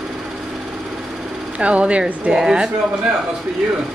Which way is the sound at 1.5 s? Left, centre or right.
Centre.